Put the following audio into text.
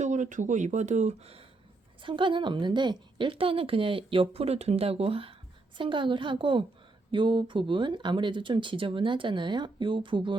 쪽으로 두고 입어도 상관은 없는데 일단은 그냥 옆으로 둔다고 생각을 하고 요 부분 아무래도 좀 지저분하잖아요. 요 부분.